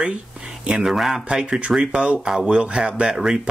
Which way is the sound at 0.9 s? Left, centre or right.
Centre.